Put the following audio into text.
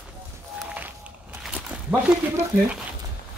Ma fiqi Brooklyn.